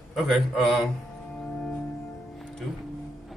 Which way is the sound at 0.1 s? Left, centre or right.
Centre.